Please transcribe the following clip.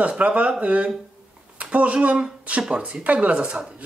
Sprawa, położyłem 3 porcje, tak dla zasady.